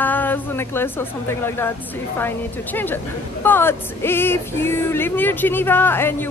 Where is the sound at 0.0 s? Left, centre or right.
Centre.